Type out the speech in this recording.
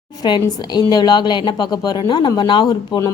Friends, இந்த விலாகில் என்ன பார்க்க போகிறோன்னா, நம்ம நாகூர் போனோம்.